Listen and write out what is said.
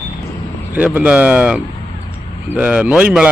இப்போ இந்த நோய்.